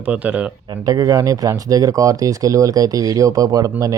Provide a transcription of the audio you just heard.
పోతారు. రెంట్కి కానీ ఫ్రెండ్స్ దగ్గర కార్ తీసుకెళ్లే వాళ్ళకైతే ఈ వీడియో ఉపయోగపడుతుందని.